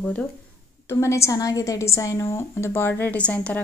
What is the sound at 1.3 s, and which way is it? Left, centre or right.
A woman's voice, left.